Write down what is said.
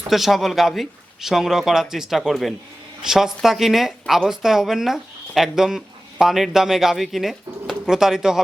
সবল গাভী সংগ্রহ করার চেষ্টা করবেন। সস্তা কিনে অবস্থায় হবেন না, একদম পানির দামে গাভী কিনে প্রতারিত।